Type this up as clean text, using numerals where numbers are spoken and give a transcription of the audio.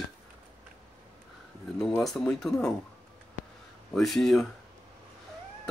Ele não gosta muito não. Oi, filho.